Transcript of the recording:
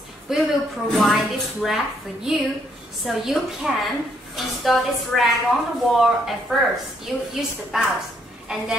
We will provide this rack for you so you can install this rack on the wall. At first, you use the belt and then.